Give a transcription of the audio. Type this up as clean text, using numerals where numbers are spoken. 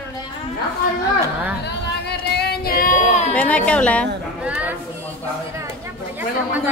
Ven, hay que hablar.